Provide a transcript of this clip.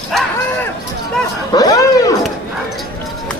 ఏయ్!